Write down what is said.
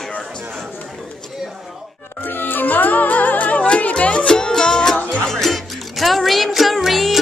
Kareema, where you been so long? Kareem, Kareem.